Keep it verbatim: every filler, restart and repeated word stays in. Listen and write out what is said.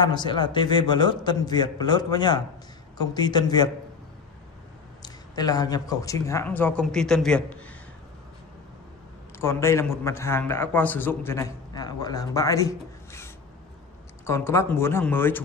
Nó sẽ là tê vê Plus Tân Việt Plus các bác nhá, công ty Tân Việt. Đây là hàng nhập khẩu chính hãng do công ty Tân Việt. Còn đây là một mặt hàng đã qua sử dụng rồi này, à, gọi là hàng bãi đi. Còn các bác muốn hàng mới chúng